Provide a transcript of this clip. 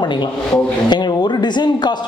பண்ணிக்கலாம். எங்களுக்கு ஒரு டிசைன் காஸ்ட்.